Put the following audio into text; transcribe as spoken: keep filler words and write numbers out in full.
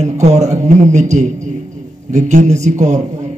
Koor ak ni mu méttee, nga génn ci koor.